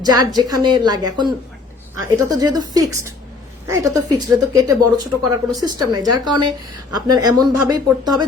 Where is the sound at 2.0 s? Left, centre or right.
Centre.